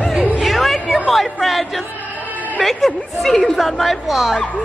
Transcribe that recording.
You and your boyfriend just making scenes on my vlog.